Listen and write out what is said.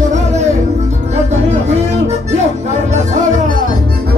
Morales, Catalina Gil y Oscar Lazaga.